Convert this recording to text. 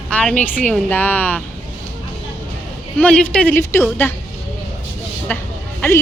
ఆడ మిక్సీ ఉందా? అమ్మ, లిఫ్ట్ అది, లిఫ్ట్. దా దా, అది.